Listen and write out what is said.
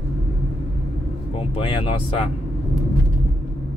Acompanhe a nossa.